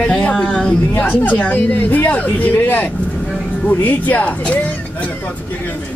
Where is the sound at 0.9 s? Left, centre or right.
Left.